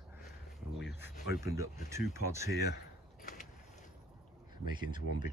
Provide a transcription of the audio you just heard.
And we've opened up the two pods here to make it into one big